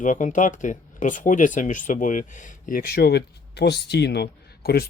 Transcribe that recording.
Два контакти розходяться між собою. Якщо ви постійно користуєтеся